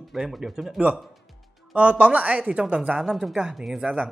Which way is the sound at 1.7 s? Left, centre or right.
Right.